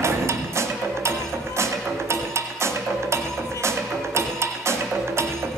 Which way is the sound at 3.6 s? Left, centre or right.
Right.